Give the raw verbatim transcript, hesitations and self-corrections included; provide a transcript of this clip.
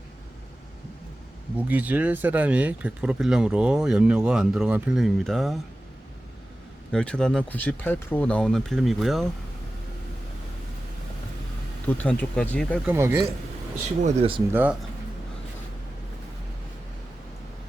무기질 세라믹 백 퍼센트 필름으로 염료가 안 들어간 필름입니다. 열 차단은 구십팔 퍼센트 나오는 필름이고요. 도트 안쪽까지 깔끔하게 시공해 드렸습니다.